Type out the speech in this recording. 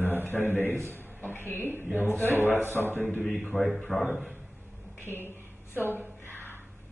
10 days. Okay. You know, so that's something to be quite proud of. Okay. So.